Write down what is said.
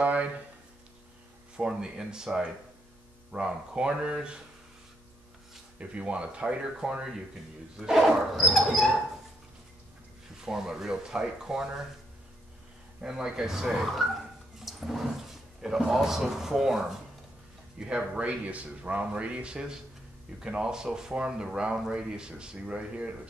Form the inside round corners. If you want a tighter corner, you can use this part right here to form a real tight corner. And like I say, it'll also form, you have radiuses, round radiuses. You can also form the round radiuses. See right here?